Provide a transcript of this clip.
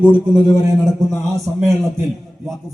കൊടുക്കുന്നത് വരെ നടക്കുന്ന ആ സമ്മേളനത്തിൽ വഖഫ്.